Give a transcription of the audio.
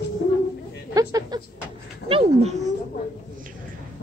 No.